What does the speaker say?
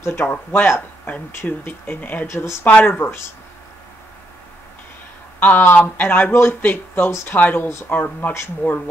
the Dark Web and to the Edge of the Spider-Verse. And I really think those titles are much more